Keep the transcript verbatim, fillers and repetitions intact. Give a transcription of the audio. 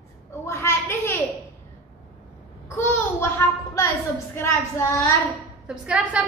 Waxaa dhehe kow, waxaa ku dhahay subscribe saar. Subscribe saar.